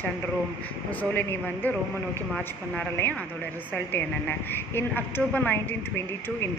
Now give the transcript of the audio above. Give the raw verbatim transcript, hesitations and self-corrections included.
And Rome. Mussolini வந்து ரோமை நோக்கி மார்ச் பண்ணார் இல்லையா, அதோட ரிசல்ட் என்னென்ன? In October nineteen twenty two in.